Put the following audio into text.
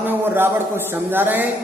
में वो रावण को समझा रहे हैं।